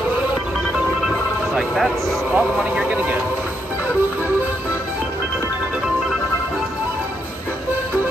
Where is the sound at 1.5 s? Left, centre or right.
Centre.